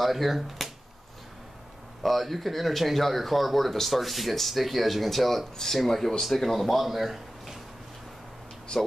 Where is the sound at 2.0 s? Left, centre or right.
Centre.